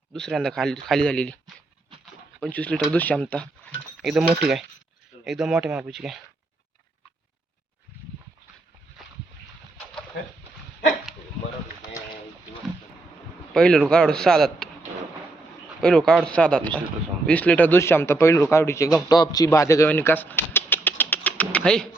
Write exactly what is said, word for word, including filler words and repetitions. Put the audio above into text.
दुसऱ्यांदा खाली खाली झालेली. पंचवीस लिटर दूध क्षमता. एकदम मोठी गाय, एकदम मोठ्या मापाची गाय. पहिलं काढ सहा दात, पहिलं काढ सहा दात, वीस लिटर दूध क्षमता. पहिलं कावडीची एकदम टॉपची बाधे गाय निकास है.